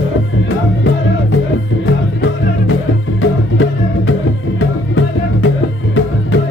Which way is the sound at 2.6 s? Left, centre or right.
Left.